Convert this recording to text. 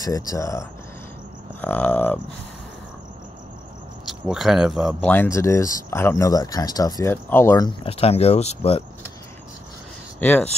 It what kind of blends it is. I don't know that kind of stuff yet. I'll learn as time goes, but yeah, it's